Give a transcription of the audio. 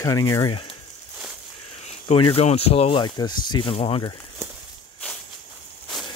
Hunting area. But when you're going slow like this, it's even longer.